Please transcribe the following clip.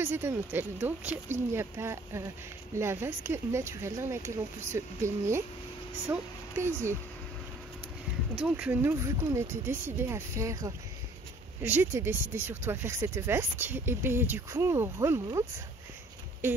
C'est un hôtel, donc il n'y a pas la vasque naturelle dans laquelle on peut se baigner sans payer. Donc nous, vu qu'on était décidé à faire, j'étais décidée surtout à faire cette vasque, et bien du coup on remonte. Et